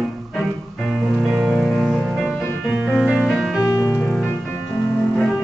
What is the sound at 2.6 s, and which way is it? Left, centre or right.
Music, centre.